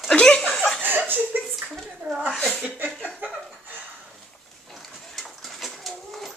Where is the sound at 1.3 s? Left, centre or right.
Right.